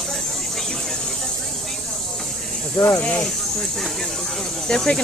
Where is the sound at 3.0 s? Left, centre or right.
Left.